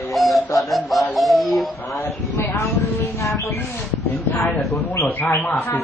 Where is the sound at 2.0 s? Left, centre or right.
Left.